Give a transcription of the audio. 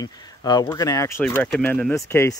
We're going to actually recommend in this case